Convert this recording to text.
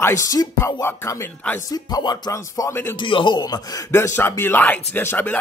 I see power coming. I see power transforming into your home. There shall be light. There shall be light.